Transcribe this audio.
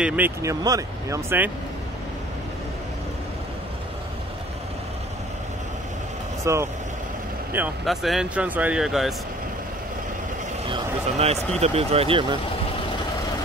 Making your money, you know what I'm saying? So, you know, that's the entrance right here, guys. You know, there's a nice Peterbilt right here, man.